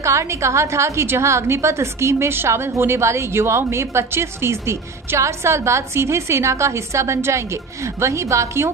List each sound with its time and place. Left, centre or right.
0.0 s a woman's voice: right